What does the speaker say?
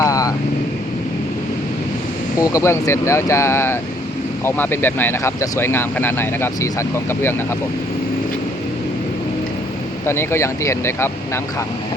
ปูกระเบื้องเสร็จแล้วจะ ออกมาเป็นแบบไหนนะครับ จะสวยงามขนาดไหนนะครับ สีสันของกระเบื้องนะครับผม ตอนนี้ก็อย่างที่เห็นเลยครับ น้ำขังนะฮะ